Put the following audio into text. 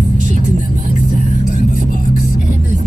Hity na maksa. RMF MAXX. RMF.